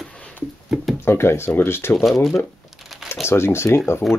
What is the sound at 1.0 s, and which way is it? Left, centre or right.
Speech, left.